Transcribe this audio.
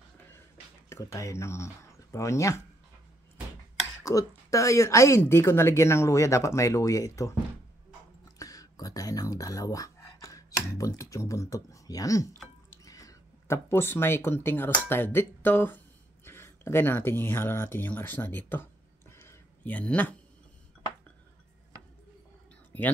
Ito tayo ng sabaw niya. Iko tayo. Ay, hindi ko nalagyan ng luya. Dapat may luya ito. Kuha tayo ng dalawa. Isang buntot yung buntot. Yan. Tapos may kunting arroz tayo dito. Lagay na natin yung ihalo natin yung arroz na dito. Yan na. Yan.